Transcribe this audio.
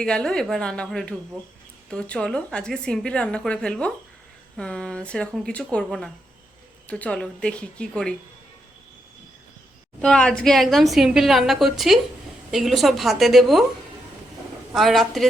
গেল, এবার রান্নাঘরে ঢুকবো। তো চলো আজকে সিম্পল রান্না করে ফেলবো, সেরকম কিছু করব না। তো চলো দেখি কি করি। তো আজকে একদম সিম্পল রান্না করছি, এগুলো সব ভাতে দেব, আর রাত্রে।